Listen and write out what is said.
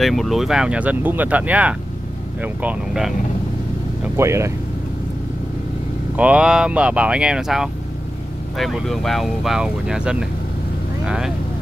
Đây một lối vào nhà dân, bung cẩn thận nhá. Đây ông con ông đang quậy ở đây. Có mở bảo anh em là sao? Đây một đường vào của nhà dân này. Đấy.